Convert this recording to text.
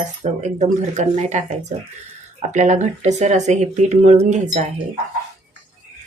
जास्त एकदम भरकन नाही टाकायचं. आपल्याला घट्टसर असं हे पीठ मळून घ्यायचं आहे.